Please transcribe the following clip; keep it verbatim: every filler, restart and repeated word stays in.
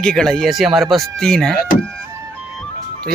की कढ़ाई ऐसी हमारे पास तीन है। तो।